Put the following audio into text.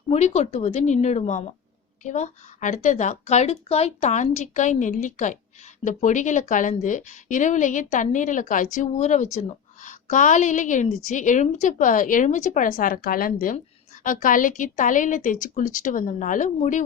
முடி கொட்டுவது நின்றுடுமாமா. ஓகேவா? அடுத்ததா கடுக்காய், தாண்டிக்காய், நெல்லிக்காய் இந்த பொடிகளை கலந்து இரவுலேயே தண்ணீரில் காய்ச்சி ஊற வச்சிடணும். காலையில் எழுந்துச்சு எலுமிச்சை பழசாறை கலந்து கலக்கி தலையில தேய்ச்சி குளிச்சுட்டு வந்தோம்னாலும் முடி